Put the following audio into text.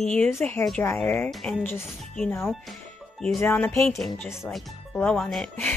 Use a hairdryer and just, you know, use it on the painting, just like blow on it.